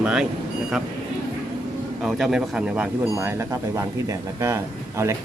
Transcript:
ไม้นะครับ เอาเจ้าเม็ดประคำเนี่ยวางที่บนไม้แล้วก็ไปวางที่แดดแล้วก็เอาแล็ก